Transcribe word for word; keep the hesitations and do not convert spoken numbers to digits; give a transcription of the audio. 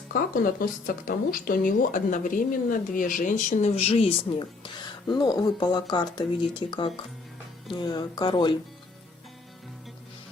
Как он относится к тому, что у него одновременно две женщины в жизни? Но выпала карта, видите, как э, король.